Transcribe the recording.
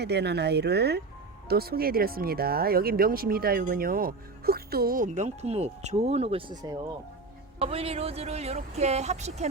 되는 아이를 또 소개해드렸습니다. 여기 명심 이다육은요, 흙도 명품흙 좋은 흙을 쓰세요. 러블리 로즈를 이렇게 합식해.